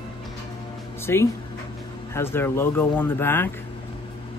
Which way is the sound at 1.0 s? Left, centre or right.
Centre.